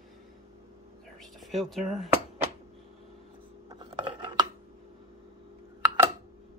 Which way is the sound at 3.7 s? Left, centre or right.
Centre.